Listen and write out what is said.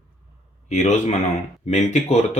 ఈరోజు మనం మెంతి కూరతో